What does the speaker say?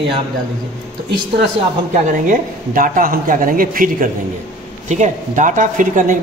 यहाँ पे डाल दीजिए। तो इस तरह से आप हम क्या करेंगे, डाटा हम क्या करेंगे, फीड कर देंगे, ठीक है। डाटा फीड करने के।